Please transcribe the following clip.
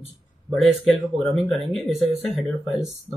बड़े स्केल पे प्रोग्रामिंग करेंगे वैसे वैसे हेडर फाइल्स।